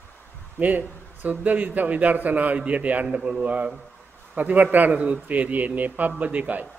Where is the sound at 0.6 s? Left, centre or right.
Right.